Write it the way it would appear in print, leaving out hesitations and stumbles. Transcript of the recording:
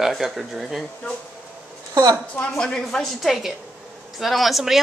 Back after drinking? Nope. That's why I'm wondering if I should take it. Because I don't want somebody